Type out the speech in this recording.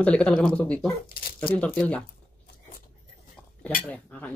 Madali ka talaga mabusog dito. Kasi yung tortilla. Siyempre, nakakain.